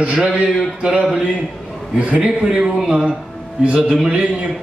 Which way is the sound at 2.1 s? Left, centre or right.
Right.